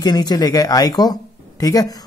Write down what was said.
के नीचे ले गए आई को, ठीक है।